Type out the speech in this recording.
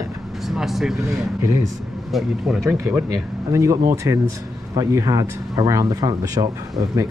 It's a nice souvenir. It is, but you'd want to drink it, wouldn't you? And then you've got more tins like you had around the front of the shop of mixed.